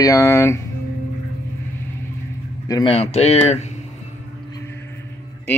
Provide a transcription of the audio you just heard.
On. Good amount there.